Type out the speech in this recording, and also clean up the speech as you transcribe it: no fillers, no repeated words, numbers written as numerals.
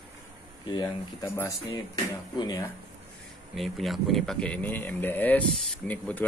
Oke, yang kita bahas nih punya aku nih ya. Ini punya aku nih pakai ini MDS. Ini kebetulan.